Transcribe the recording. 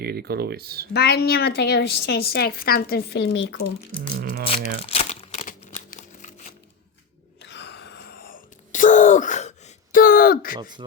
Rico Lewis. Bayern nie ma takiego szczęścia jak w tamtym filmiku. No nie. Tak! Tak! That's.